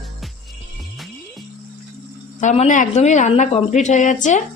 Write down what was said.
তার মানে একদমই রান্না কমপ্লিট হয়ে গেছে।